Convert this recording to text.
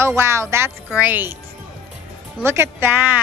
Oh, wow, that's great. Look at that.